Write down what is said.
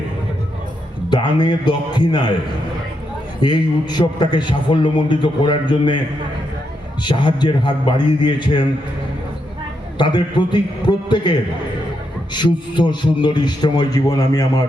দানে দক্ষিণায় এই উৎসবটাকে সাফল্যমণ্ডিত করার জন্যে সাহায্যের হাত বাড়িয়ে দিয়েছেন, তাদের প্রত্যেকের সুস্থ সুন্দর ইষ্টময় জীবন আমি আমার।